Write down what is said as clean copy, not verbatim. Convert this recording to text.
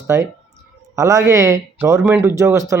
వస్తాయి. అలాగే గవర్నమెంట్ ఉద్యోగస్తులు.